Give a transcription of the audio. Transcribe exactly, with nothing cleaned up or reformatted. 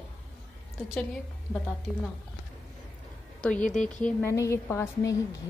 तो चलिए बताती हूँ मैं आपको। तो ये देखिए, मैंने ये पास में ही घी।